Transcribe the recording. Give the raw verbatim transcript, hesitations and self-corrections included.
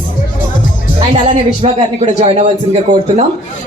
And అలానే విశ్వ గారిని కూడా జాయిన్ అవ్వాల్సిందిగా కోరుతున్నాం.